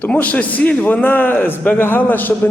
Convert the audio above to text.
Тому що сіль, вона зберігала, щоб